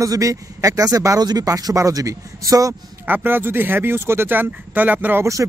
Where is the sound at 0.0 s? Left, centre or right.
Right.